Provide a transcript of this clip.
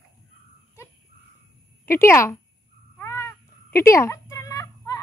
കിട്ടിയാ? കിട്ടിയാ?